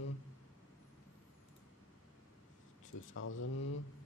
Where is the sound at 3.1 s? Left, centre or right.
Left.